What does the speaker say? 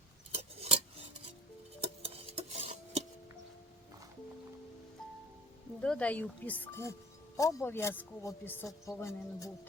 Додаю піску, обов'язково пісок повинен бути.